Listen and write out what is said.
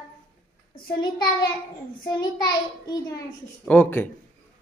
Sunita is my sister. Okay.